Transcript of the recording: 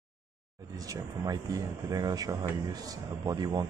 This is Jack from IT, and today I'm going to show how you use a body worn.